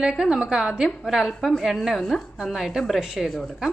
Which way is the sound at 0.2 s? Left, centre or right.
Centre.